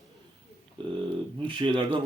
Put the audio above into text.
Bu şeylerden.